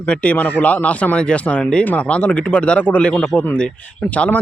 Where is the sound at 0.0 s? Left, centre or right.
Left.